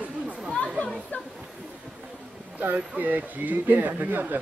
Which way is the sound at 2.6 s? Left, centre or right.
Right.